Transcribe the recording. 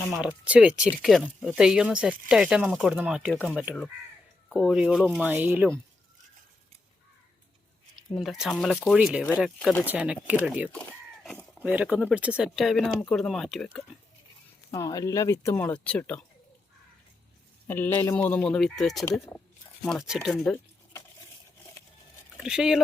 മറച്ച് വെച്ചിരിക്കുകയാണ്. തൈയൊന്ന് സെറ്റായിട്ടേ നമുക്ക് ഇവിടുന്ന് മാറ്റി വെക്കാൻ പറ്റുള്ളൂ. കോഴികളും മയിലും എന്താ ചമ്മലക്കോഴിയില്ലേ, ഇവരൊക്കെ അത് ചെനക്കി റെഡിയാക്കും. ഇവരൊക്കെ ഒന്ന് പിടിച്ച് സെറ്റായി പിന്നെ നമുക്ക് ഇവിടുന്ന് മാറ്റി വെക്കാം. ആ, എല്ലാ വിത്തും മുളച്ചു കേട്ടോ. എല്ലാത്തിലും മൂന്ന് മൂന്ന് വിത്ത് വെച്ചത് മുളച്ചിട്ടുണ്ട്. കൃഷി ചെയ്യൽ.